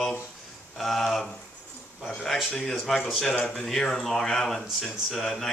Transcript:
I've actually, as Michael said, I've been here in Long Island since